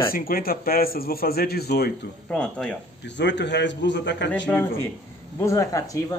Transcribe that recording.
50 peças, vou fazer 18. Pronto, aí ó. R$ 18 blusa da Cativa. Lembrando que blusa da Cativa.